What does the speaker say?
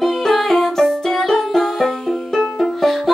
I am still alive.